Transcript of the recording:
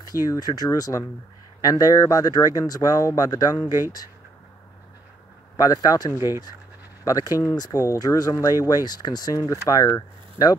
Few to Jerusalem. And there by the dragon's well, by the dung gate, by the fountain gate, by the king's pool, Jerusalem lay waste, consumed with fire. No.